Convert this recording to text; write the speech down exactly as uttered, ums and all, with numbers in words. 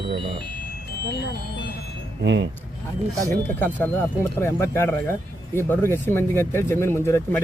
ಹ್ಞೂ ಆಗಿನ ಕಾಲ ಹಿಂದಿನ ಕಾಲ ಸರ್, ಹತ್ತೊಂಬತ್ತು ನೂರ ಎಂಬತ್ತೆರಡರಾಗ ಈ ಬಡವ್ರಿಗೆ ಎಸ್ ಸಿ ಮಂದಿಗೆ ಅಂತೇಳಿ ಜಮೀನು ಮಂಜೂರಾತಿ ಮಾಡಿ.